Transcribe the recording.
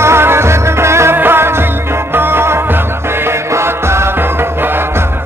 में।